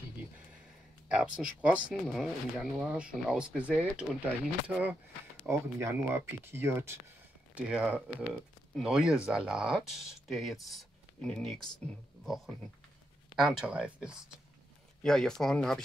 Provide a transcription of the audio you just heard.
Die Erbsensprossen, ne, im Januar schon ausgesät und dahinter auch im Januar pikiert der neue Salat, der jetzt in den nächsten Wochen erntereif ist. Ja, hier vorne habe ich